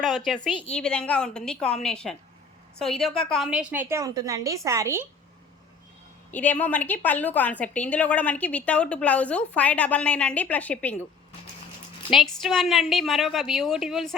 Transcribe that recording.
కూడా వచ్చేసి ఈ విధంగా ఉంటుంది కాంబినేషన్. సో ఇది ఒక కాంబినేషన్ అయితే ఉంటుందండి శారీ. ఇదేమో మనకి పళ్ళు కాన్సెప్ట్. ఇందులో కూడా మనకి వితౌట్ బ్లౌజు 599 అండి, plus shipping. Next one అండి, మరొక బ్యూటిఫుల్.